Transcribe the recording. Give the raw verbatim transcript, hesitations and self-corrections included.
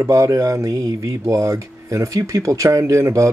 About it on the E E V blog, and a few people chimed in about